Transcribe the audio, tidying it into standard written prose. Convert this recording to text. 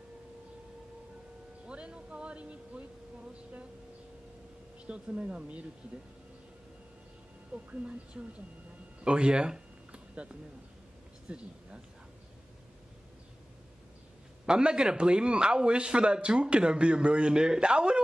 俺の代わりにこいつ殺して。一つ目がミルキで、億万長者になりたい。 Oh yeah? 二つ目は執事のヤスハ。 I'm not gonna blame him. I wish for that too. Can I be a millionaire? I would.